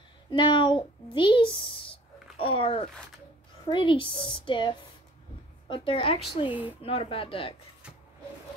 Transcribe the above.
Now, these are pretty stiff, but they're actually not a bad deck.